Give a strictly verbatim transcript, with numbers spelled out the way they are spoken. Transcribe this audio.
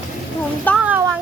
ผมต้องระวัง